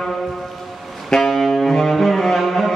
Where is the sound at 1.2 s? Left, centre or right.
Centre.